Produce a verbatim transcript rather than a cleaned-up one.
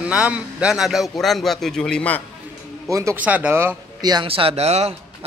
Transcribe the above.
enam dan ada ukuran dua tujuh lima. Untuk saddle, tiang saddle.